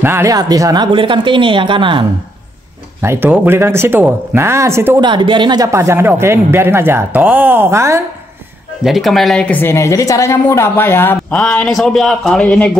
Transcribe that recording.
Nah, lihat di sana, gulirkan ke ini yang kanan. Nah, itu gulirkan ke situ. Nah, situ udah dibiarin aja Pak, jangan diokein, biarin aja. Tuh kan. Jadi kembali lagi ke sini. Jadi caranya mudah Pak ya. Nah, ini sob ya, kali ini.